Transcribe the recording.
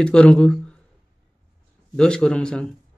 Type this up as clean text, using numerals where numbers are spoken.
कित करूंक दोश करूं सांग.